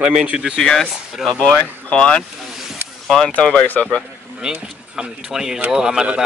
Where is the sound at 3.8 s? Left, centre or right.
Centre.